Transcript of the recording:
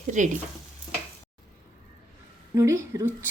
Ready. ನೋಡಿ, ರುಚಿ.